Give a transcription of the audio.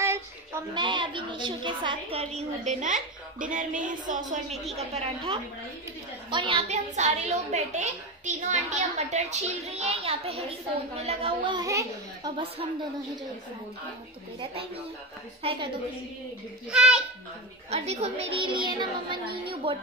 और मैं अभी निशु के साथ कर रही हूँ डिनर। डिनर में है सॉस और मेथी का पराठा। और यहाँ पे हम सारे लोग बैठे, तीनों आंटियाँ मटर छील रही हैं, यहाँ पे हैरी फोन में लगा हुआ है और बस हम दोनों हैं जो एक साथ हैं, और तो कोई रहता ही नहीं है। हाय कर दो। हाय। और देखो मेरे लिए ना मम्मा न्यू न्यू।